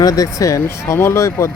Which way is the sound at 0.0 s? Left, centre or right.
Left.